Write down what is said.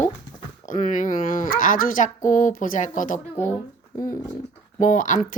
아주 작고 보잘것없고 뭐 암튼.